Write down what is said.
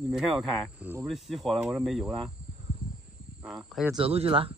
你没看我开，我不是熄火了，我说没油了。啊！快点走路去了。